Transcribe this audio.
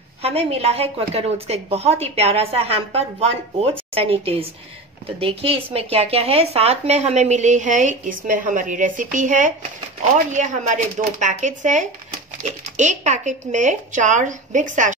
हमें मिला है क्वेकर ओट्स का एक बहुत ही प्यारा सा hamper, one oats many taste. तो देखिए इसमें क्या क्या है। साथ में हमें मिली है, इसमें हमारी रेसिपी है और ये हमारे दो पैकेट्स हैं। एक पैकेट में 4 मिक्स।